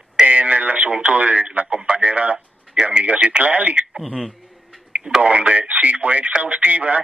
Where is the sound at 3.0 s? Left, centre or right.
Right.